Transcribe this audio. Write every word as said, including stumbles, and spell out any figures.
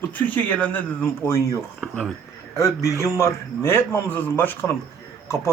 Bu Türkiye gelende dedim oyun yok. Evet. Evet, bilgim var. Ne yapmamız lazım başkanım? Kapat.